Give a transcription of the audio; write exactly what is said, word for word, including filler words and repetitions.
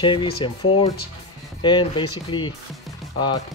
Chevys and Fords, and basically uh,